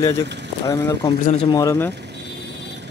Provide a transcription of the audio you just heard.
আছে, আগামীকাল কম্পিটিশান আছে মহরমে।